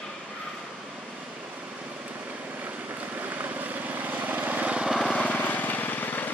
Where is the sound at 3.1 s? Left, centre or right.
Right.